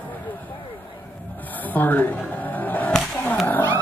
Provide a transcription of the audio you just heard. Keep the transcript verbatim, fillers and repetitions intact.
Three.